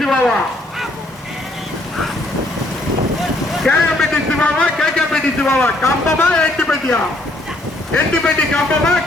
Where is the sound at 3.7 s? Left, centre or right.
Centre.